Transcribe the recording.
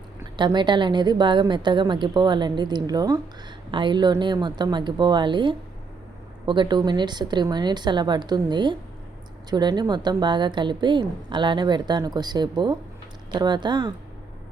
టమాటాలు అనేది బాగా మెత్తగా మగ్గిపోవాలండి. దీంట్లో ఆయిల్లోనే మొత్తం మగ్గిపోవాలి. ఒక 2 మినిట్స్ 3 మినిట్స్ అలా పడుతుంది. చూడండి, మొత్తం బాగా కలిపి అలానే పెడతాను కొద్దిసేపు. తర్వాత.